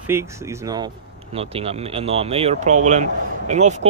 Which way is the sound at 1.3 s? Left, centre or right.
Right.